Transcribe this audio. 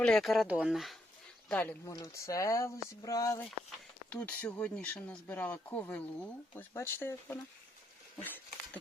Карадонна. Далі молюцелу зібрали. Тут сьогодні ще назбирала ковилу. Ось бачите, як вона. Ось.